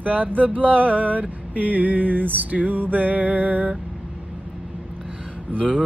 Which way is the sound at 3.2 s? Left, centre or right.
Right.